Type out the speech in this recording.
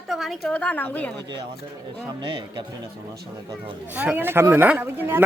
তো পানি কেউ দা নাম। ওই যে আমাদের সামনে ক্যাপ্টেন আছে, ওনার সাথে কথা বলি। সামনে না?